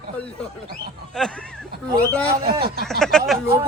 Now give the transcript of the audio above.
લોટા. લોટા.